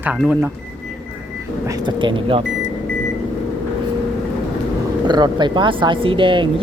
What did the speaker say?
ทางนู้นเนาะ ไปสแกนอีกรอบ รถไฟฟ้าสายสีแดง